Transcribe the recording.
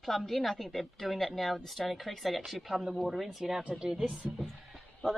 Plumbed in. I think they're doing that now with the Stony Creeks. They actually plumb the water in so you don't have to do this. Well,